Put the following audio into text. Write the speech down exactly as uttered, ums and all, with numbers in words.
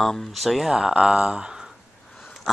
Um, so yeah, uh...